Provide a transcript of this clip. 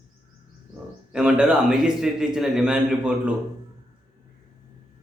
ఏమంటారు, ఆ మెజిస్ట్రేట్ ఇచ్చిన రిమాండ్ రిపోర్ట్లు.